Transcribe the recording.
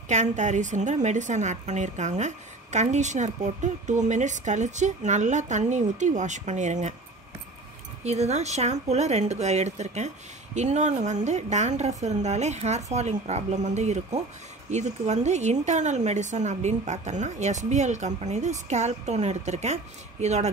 கேந்தாரிஸுங்கிற medicine add பண்ணியிருக்காங்க. Conditioner போட்டு 2 minutes கழித்து நல்லா தண்ணி ஊற்றி வாஷ் பண்ணிடுங்க. இதுதான் ஷாம்பூவில் 2 எடுத்திருக்கேன். இன்னொன்று வந்து டேண்ட்ரஃப் இருந்தாலே hair falling problem வந்து இருக்கும். இதுக்கு வந்து இன்டர்னல் மெடிசன் அப்படின்னு பார்த்தோன்னா SBL company இது ஸ்கேல்ப்டோன் எடுத்திருக்கேன். இதோட